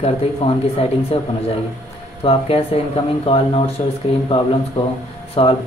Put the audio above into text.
करते ही फ़ोन की सेटिंग से ओपन हो जाएगी। तो आप कैसे incoming call not show screen problems को सॉल्व।